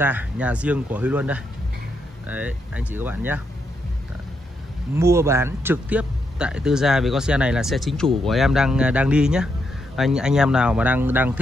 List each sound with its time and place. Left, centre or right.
0.0 s speech: centre
4.9 s speech: centre